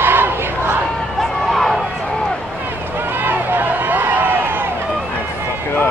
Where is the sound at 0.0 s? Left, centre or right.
Right.